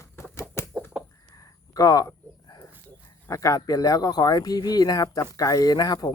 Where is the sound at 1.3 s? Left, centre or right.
Left.